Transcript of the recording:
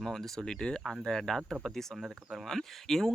வந்து சொல்லிட்டு அந்த டாக்டர பத்தி சொன்னதுக்கப்புறமா, இவங்க.